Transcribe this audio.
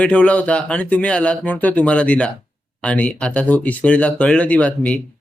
ठेवला होता आणि तुम्ही आलात म्हणून तो तुम्हाला दिला. आणि आता तो ईश्वरीला कळलं ती बातमी.